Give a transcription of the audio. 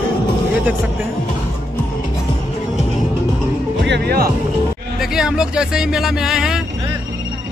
ये देख सकते हैं। देखिए हम लोग जैसे ही मेला में आए हैं।